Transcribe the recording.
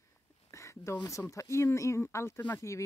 De som tar in alternativ.